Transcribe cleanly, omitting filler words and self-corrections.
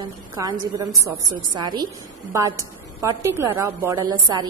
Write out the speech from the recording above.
Kanchipuram soft silk saree, but பர்டிகுலராக borderless saree.